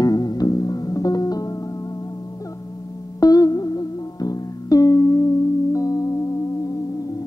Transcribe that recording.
(no speech)